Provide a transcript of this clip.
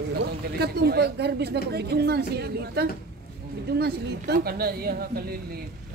Katong pag-harvest na ko bidungan si Lita. Bidungan si Lita. Kana iya ha kalili.